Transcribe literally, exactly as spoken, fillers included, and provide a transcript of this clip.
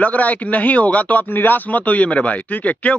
लग रहा है कि नहीं होगा तो आप निराश मत होइए मेरे भाई, ठीक है। क्यों?